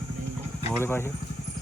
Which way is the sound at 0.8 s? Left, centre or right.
Centre.